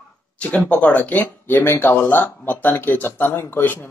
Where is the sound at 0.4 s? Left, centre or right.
Centre.